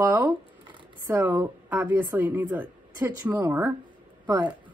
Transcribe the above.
Low, so obviously it needs a titch more, but